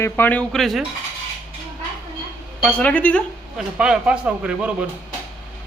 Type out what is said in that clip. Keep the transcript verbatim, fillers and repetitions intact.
પાણી ઉકરે છે. પાસ્તા નાખી દીધા? અચ્છા, પા- પાસ્તા ઉકરે, બરોબર.